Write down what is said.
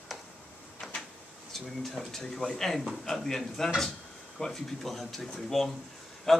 So we need to have a takeaway n at the end of that. Quite a few people had takeaway 1.